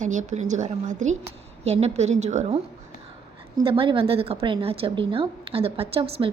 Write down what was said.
தனியாக பிரிஞ்சு வர மாதிரி எண்ணெய் பிரிஞ்சு வரும். இந்த மாதிரி வந்ததுக்கப்புறம் என்னாச்சு அப்படின்னா அந்த பச்சை ஸ்மெல்.